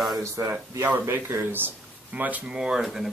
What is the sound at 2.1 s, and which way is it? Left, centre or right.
Speech, right.